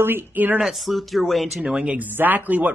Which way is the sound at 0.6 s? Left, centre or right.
Centre.